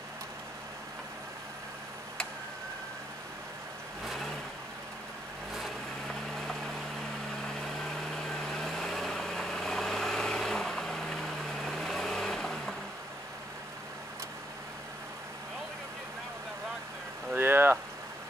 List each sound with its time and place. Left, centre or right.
4.0 s vehicle: centre
7.4 s vehicle: centre
17.4 s vehicle: right